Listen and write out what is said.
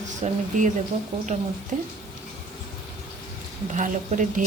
আমি দিয়ে দেবো কৌটার মধ্যে, ভালো করে।